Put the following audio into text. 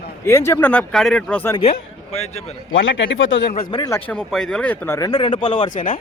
ఏం చెప్పినా నాకు కాడి రేట్ ప్రస్తుతానికి? 1,35,000 ప్రైస్. మరి 1,35,000గా చెప్తున్నారు. రెండు రెండు పళ్ళ వరుసేనా?